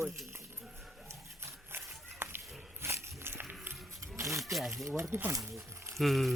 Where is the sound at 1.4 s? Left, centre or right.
Right.